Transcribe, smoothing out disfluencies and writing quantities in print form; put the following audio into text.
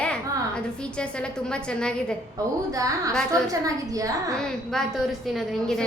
ಅದ್ರ ಫೀಚರ್ಸ್ ಎಲ್ಲ ತುಂಬಾ ಚೆನ್ನಾಗಿದೆ. ಹೌದಾ? ಅಷ್ಟೊಂದು ಚೆನ್ನಾಗಿದ್ಯಾ? ಬಾ, ತೋರಿಸ್ತೀನಿ ಅದು ಹೆಂಗಿದೆ.